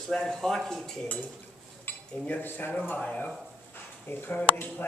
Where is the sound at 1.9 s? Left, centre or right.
Left.